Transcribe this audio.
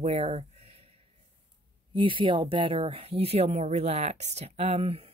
Where you feel better, you feel more relaxed.